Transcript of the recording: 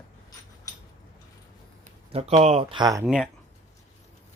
แล้วก็ฐานเนี่ย